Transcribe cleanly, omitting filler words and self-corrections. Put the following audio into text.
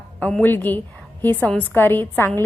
मुलगी ही संस्कारी, चांगली.